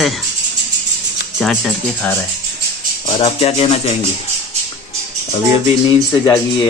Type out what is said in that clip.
चाट चाट के खा रहा है। और आप क्या कहना चाहेंगे? अभी अभी नींद से जागी है।